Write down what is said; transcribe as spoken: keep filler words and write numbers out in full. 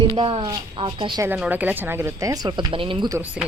ಇಲ್ಲಿಂದ ಆಕಾಶ ಎಲ್ಲ ನೋಡೋಕ್ಕೆಲ್ಲ ಚೆನ್ನಾಗಿರುತ್ತೆ. ಸ್ವಲ್ಪ ಹೊತ್ತು ಬನ್ನಿ, ನಿಮಗೂ ತೋರಿಸ್ತೀನಿ.